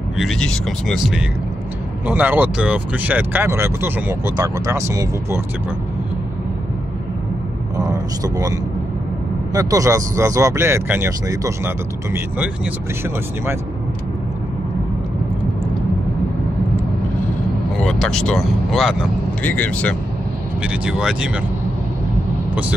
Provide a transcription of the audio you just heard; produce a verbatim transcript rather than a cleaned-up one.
В юридическом смысле. Ну, народ включает камеру, я бы тоже мог вот так вот раз ему в упор, типа, чтобы он... Ну, это тоже озлобляет, конечно, и тоже надо тут уметь. Но их не запрещено снимать. Вот, так что, ладно, двигаемся. Впереди Владимир. После